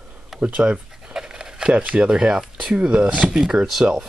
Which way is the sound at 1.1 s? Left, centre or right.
Centre.